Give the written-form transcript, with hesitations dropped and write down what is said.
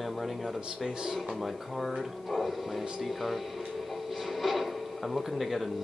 I'm running out of space on my card, my SD card. I'm looking to get a